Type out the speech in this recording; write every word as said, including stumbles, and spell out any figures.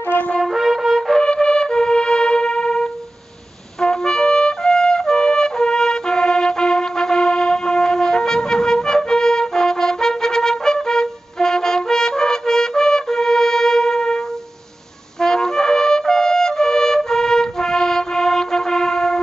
(no speech)